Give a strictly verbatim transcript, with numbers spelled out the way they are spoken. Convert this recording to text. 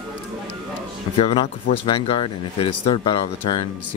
If you have an Aqua Force Vanguard, and if it is third battle of the turn,